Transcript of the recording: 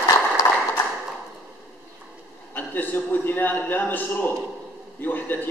عن تشبثنا اللا مشروط بوحدة.